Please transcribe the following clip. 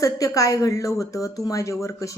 सत्य काय घडलं होतं, तू माझ्यावर कशी.